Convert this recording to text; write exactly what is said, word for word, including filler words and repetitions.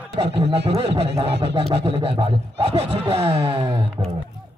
कर खेलना जरूर पड़ेगा वहां पर। गेंदबाज चले गेंदबाज काफी अच्छी गेंद।